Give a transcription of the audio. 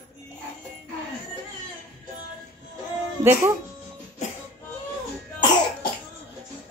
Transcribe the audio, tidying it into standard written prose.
देखो।